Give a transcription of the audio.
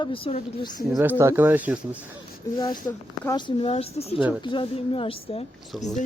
Tabii sorabilirsiniz. Buyurun. Üniversite hakkında ne düşünüyorsunuz? Üniversite, Kars Üniversitesi çok güzel bir üniversite. Sağ olun. Bizde.